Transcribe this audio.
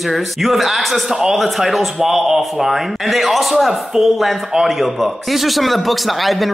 You have access to all the titles while offline, and they also have full-length audiobooks. These are some of the books that I've been